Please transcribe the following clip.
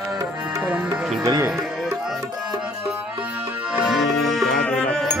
शुरू करिए।